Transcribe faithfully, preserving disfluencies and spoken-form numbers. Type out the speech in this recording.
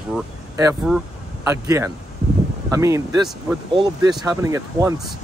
Ever again. I mean, this, with all of this happening at once.